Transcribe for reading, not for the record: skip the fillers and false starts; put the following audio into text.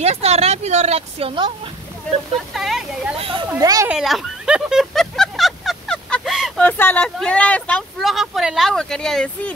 Y esta rápido reaccionó. Pero falta ella, ya la pasó. Déjela. O sea, las piedras están flojas por el agua, quería decir.